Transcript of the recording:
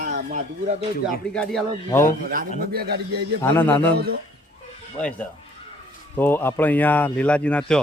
માધુપુરા તો આપણી ગાડી આલો. હવ. રાણીમાં બે ગાડી, બે બે. આનંદ આનંદ. બસ. તો આપણે અહીંયા લીલાજીના ત્યો.